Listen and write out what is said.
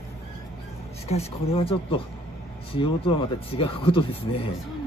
しかしこれはちょっと腫瘍とはまた違うことですね。